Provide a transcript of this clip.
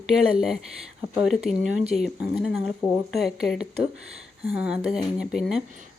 കുട്ടികളല്ലേ, അപ്പോൾ അവർ തിന്നുകയും ചെയ്യും. അങ്ങനെ ഞങ്ങൾ ഫോട്ടോയൊക്കെ എടുത്തു. അത് കഴിഞ്ഞ് പിന്നെ.